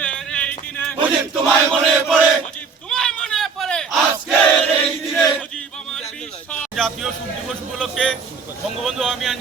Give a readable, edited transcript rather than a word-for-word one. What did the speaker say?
এই দিনে মুজিব তোমায় মনে পড়ে, মুজিব তোমায় মনে পড়ে, আজকের এই দিনে মুজিব আমার বিশ্বাস। জাতীয় শোক দিবস উপলক্ষে বঙ্গবন্ধু আওয়ামী।